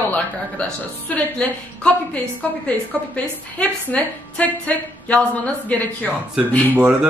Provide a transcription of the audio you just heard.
Olarak arkadaşlar sürekli copy paste, copy paste, copy paste hepsini tek tek yazmanız gerekiyor. Sevgilim bu arada.